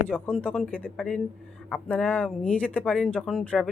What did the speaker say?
যখন তখন খেতে পারেন, আপনারা নিয়ে যেতে পারেন যখন ট্রাভেল।